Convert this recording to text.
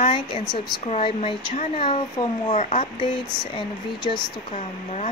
Like and subscribe my channel for more updates and videos to come.